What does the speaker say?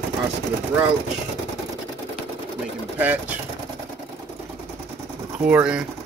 Oscar the Grouch, making a patch, recording.